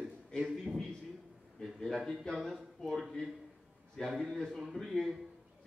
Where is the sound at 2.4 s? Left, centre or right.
Centre.